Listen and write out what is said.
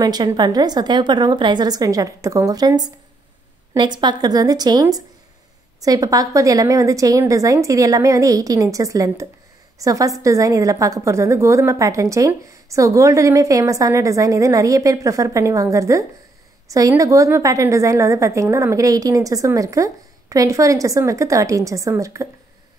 Mention பண்ணுறேன். So தேவைப்படுறவங்க ப்ரைஸோட screenshot எடுத்துக்கோங்க ஃப்ரெண்ட்ஸ். நெக்ஸ்ட் பார்க்குறது வந்து செயின்ஸ். ஸோ இப்போ பார்க்க போகிறது எல்லாமே வந்து செயின் டிசைன்ஸ். இது எல்லாமே வந்து 18 inches length. So first design இதில் பார்க்க போகிறது வந்து கோதுமை pattern chain. So கோல்டுலேயுமே ஃபேமஸான டிசைன் இது, நிறைய பேர் ப்ரிஃபர் பண்ணி வாங்குறது. ஸோ இந்த கோதுமை பேட்டர்ன் டிசைனில் வந்து பார்த்திங்கன்னா நம்மக்கிட்ட 18 இன்ச்சஸும் இருக்குது, 24 இன்ச்சஸும் இருக்குது, 30 இன்ச்சஸும் இருக்குது.